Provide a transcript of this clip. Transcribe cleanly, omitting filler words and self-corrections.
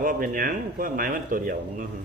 ว่าเป็นหยังความหมายมันตัวเดียวเนาะ